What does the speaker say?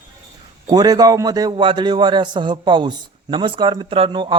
कोरेगावमध्ये वादळी वाऱ्यासह पाऊस. नमस्कार मित्रांनो.